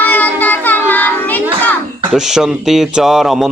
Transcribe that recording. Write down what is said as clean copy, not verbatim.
তুষ্যন্তি চ।